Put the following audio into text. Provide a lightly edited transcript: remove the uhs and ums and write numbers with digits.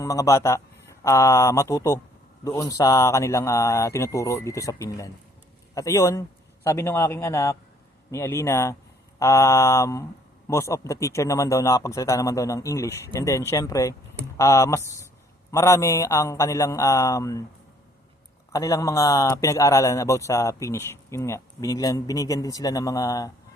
Mga bata matuto doon sa kanilang tinuturo dito sa Finland. At ayun, sabi ng aking anak ni Alina, most of the teacher naman daw nakapagsalita naman daw ng English. And then syempre, mas marami ang kanilang mga pinag-aaralan about sa Finnish. Yun nga, binigyan din sila ng mga